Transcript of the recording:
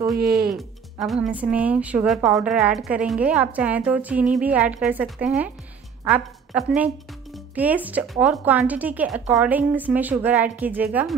तो ये अब हम इसमें sugar powder add करेंगे। आप चाहें तो चीनी भी ऐड कर सकते हैं। आप अपने टेस्ट और क्वांटिटी के अकॉर्डिंग इसमें शुगर ऐड कीजिएगा।